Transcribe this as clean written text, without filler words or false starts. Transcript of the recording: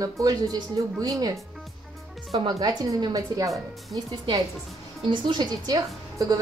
Пользуйтесь любыми вспомогательными материалами, не стесняйтесь. И не слушайте тех, кто говорит,